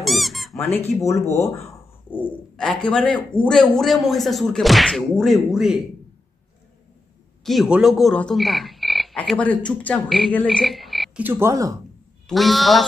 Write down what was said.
মানে কি বলবো, একেবারে উড়ে উড়ে মহিষাসুরকে মারছে, উড়ে উড়ে। কি হলো গো রতনদা, একেবারে চুপচাপ হয়ে গেলে যে, কিছু বলো। তুই শালা।